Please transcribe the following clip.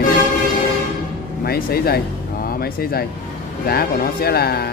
Máy sấy giày, đó, máy sấy giày. Giá của nó sẽ là